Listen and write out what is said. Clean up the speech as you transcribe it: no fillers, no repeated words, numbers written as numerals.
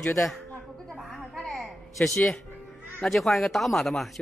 觉得？小西，那就换一个大码的嘛。就。